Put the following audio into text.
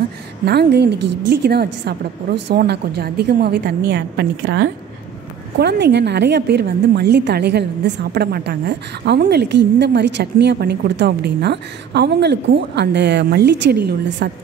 நாங்கள் இன்றைக்கி இட்லிக்கு தான் வச்சு சாப்பிட போகிறோம். ஸோ நான் கொஞ்சம் அதிகமாகவே தண்ணி ஆட் பண்ணிக்கிறேன். குழந்தைங்க நிறையா பேர் வந்து மல்லி தழைகள் வந்து சாப்பிட மாட்டாங்க. அவங்களுக்கு இந்த மாதிரி சட்னியாக பண்ணி கொடுத்தோம் அப்படின்னா அவங்களுக்கும் அந்த மல்லி செடியில் உள்ள சத்து.